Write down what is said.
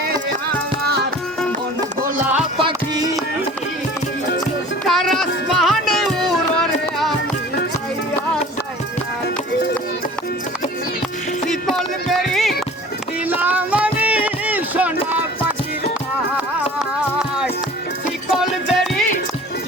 আমার মন ভোলা পাখি, কার আসমানে উড়রে আমি চাইয়া চাইয়া দেখি। শিকল বেরি দিলাম আমি সোনা পাখির পায়, শিকল বেরি।